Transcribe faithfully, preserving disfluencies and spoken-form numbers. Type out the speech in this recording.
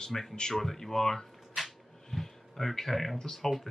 Just making sure that you are okay. I'll just hold this.